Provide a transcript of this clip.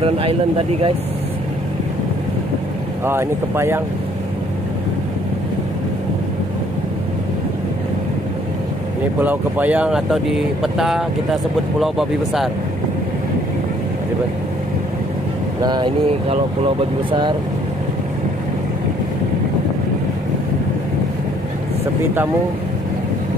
Island tadi guys. Ah, ini Kepayang. Ini Pulau Kepayang atau di peta kita sebut Pulau Babi Besar. Nah, ini kalau Pulau Babi Besar sepi tamu.